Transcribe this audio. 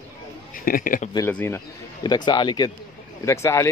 يا ابن اللذينه، إيدك ساقعه ليه كده؟ إيدك ساقعه ليه؟